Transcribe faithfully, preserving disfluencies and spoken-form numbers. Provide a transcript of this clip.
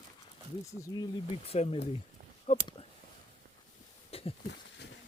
This is really big family. Hop.